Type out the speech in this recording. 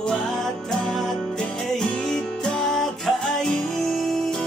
渡っていったかい。